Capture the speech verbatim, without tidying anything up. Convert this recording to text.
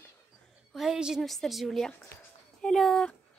وهي اجت مستر جوليا. Hello.